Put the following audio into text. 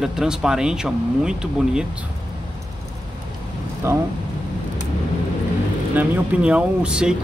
Transparente, ó, muito bonito. Então, na minha opinião, o Seiko